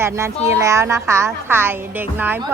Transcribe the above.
8 นาทีแล้วนะคะ ถ่ายเด็กน้อย